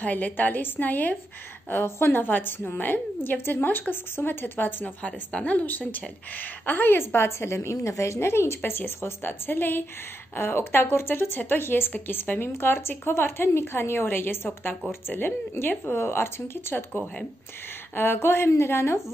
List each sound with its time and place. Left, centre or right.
0.0 s a woman's voice: left
1.9 s a woman's voice: left
4.8 s a woman's voice: left
8.6 s a woman's voice: left